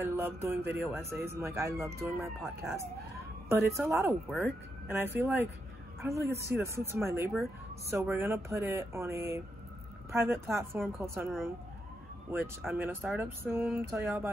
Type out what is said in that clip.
I love doing video essays and like I love doing my podcast, but it's a lot of work and I feel like I don't really get to see the fruits of my labor. So we're gonna put it on a private platform called Sunroom, which I'm gonna start up soon, tell y'all about.